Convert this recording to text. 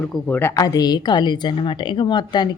కొడుకు కూడా అదే కాలేజ్ అన్నమాట. ఇంకా మొత్తానికి.